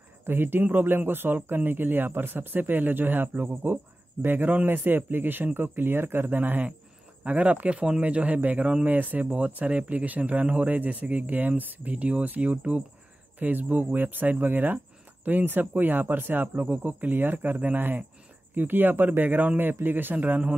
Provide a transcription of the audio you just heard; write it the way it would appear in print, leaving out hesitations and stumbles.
तो heating problem को solve करने के लिए यहाँ पर सबसे पहले जो है आप लोगों को बैकग्राउंड में से एप्लीकेशन को क्लियर कर देना है। अगर आपके फ़ोन में जो है बैकग्राउंड में ऐसे बहुत सारे एप्लीकेशन रन हो रहे हैं जैसे कि games, videos, YouTube, Facebook, website वगैरह, तो इन सबको यहाँ पर से आप लोगों को क्लियर कर देना है, क्योंकि यहाँ पर बैकग्राउंड में एप्लीकेशन रन होने।